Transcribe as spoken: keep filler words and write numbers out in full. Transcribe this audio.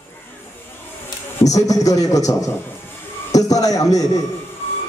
निषेधित गरिएको छ। त्यस्तालाई हामीले।